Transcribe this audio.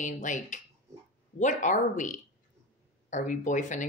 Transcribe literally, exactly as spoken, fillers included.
Like, what are we? Are we boyfriend and